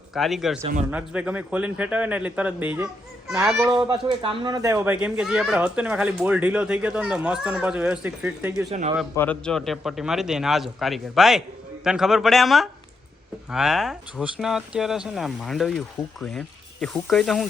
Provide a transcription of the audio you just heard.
કારીગર છે અમારો નક્ષભાઈ, ગમે ખોલીને ફેટાવે ને એટલે તરત બેસી જાય. અને આ ગોળો પાછો કઈ કામનો નથી આવ્યો ભાઈ, કેમ કે જે આપણે હતો ને એમાં ખાલી બોલ ઢીલો થઈ ગયો હતો ને, તો મસ્તનો પાછો વ્યવસ્થિત ફિટ થઈ ગયું છે ને. હવે ભરત જો ટેપ પટ્ટી મારી દે ને. આ જો કારીગર ભાઈ, તને ખબર પડે આમાં? હા, જોશના અત્યારે છે ને આ માંડવી હુકવે, એ હુકાઈ તો હું.